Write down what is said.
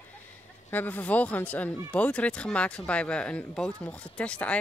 We hebben vervolgens een bootrit gemaakt waarbij we een boot mochten testen.